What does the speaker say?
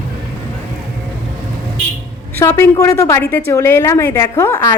Shopping করে তো বাড়িতে চলে এলাম, এই দেখো। আর